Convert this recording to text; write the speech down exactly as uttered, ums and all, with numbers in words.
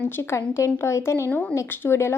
మంచి కంటెంట్ అయితే నేను నెక్స్ట్ వీడియోలో.